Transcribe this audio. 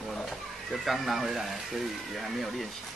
我就刚拿回来，所以也还没有练习。